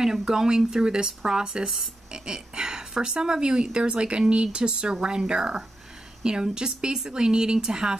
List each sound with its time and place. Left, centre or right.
0.0 s speech: centre